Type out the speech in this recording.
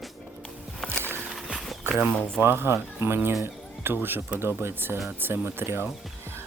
Окрема увага, мені дуже подобається цей матеріал.